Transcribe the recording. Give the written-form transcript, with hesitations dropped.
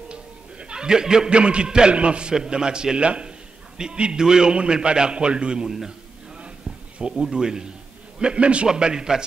Gen moun ki tèlman fèb nan matyè la, li dwe yon moun men li pa dakò l dwe moun nan. Fò ou dwe l. Menm si w ap ba li, li pa.